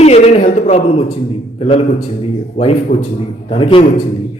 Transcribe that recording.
ఏదైనా health problem వచ్చింది, పిల్లలకు వచ్చింది, వైఫ్కి వచ్చింది, తనకే వచ్చింది.